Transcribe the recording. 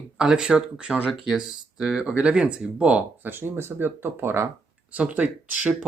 Ale w środku książek jest o wiele więcej, bo zacznijmy sobie od Topora. Są tutaj trzy